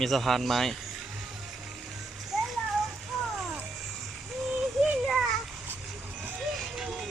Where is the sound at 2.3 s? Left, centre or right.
Centre.